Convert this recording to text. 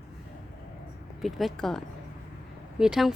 ปิดไว้ก่อน มีทั้ง